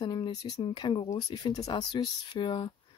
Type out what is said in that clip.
Sind eben die süßen Kängurus. Ich finde das auch süß für.